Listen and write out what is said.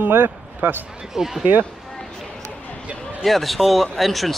Somewhere past up here. Yeah, this whole entrance